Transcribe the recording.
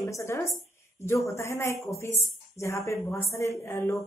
Ambassadors जो होता है ना एक ऑफिस जहाँ पे बहुत सारे लोग।